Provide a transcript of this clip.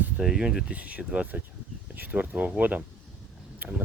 Июнь 2024 года. Мы